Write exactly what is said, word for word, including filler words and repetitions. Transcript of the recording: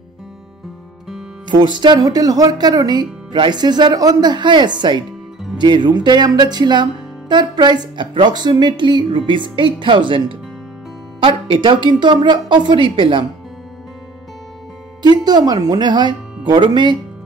Four star hotel হওয়ার কারণে prices are on the higher side. যে রুমটায় আমরা ছিলাম তার price approximately rupees eight thousand, আর এটাও কিন্তু আমরা অফারেই পেলাম। কিন্তু আমার মনে হয় গরমে।